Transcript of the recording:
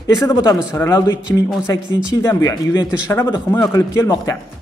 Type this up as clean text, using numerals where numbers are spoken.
Eslatib o'tamiz, Ronaldu 2018-yildan buyon Yuventus sharafini himoya qilib kelmoqda.